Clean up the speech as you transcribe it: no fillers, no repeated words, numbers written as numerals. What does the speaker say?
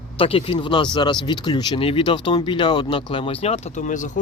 Так як він в нас зараз відключений від автомобіля, одна клема знята, то ми заходимо.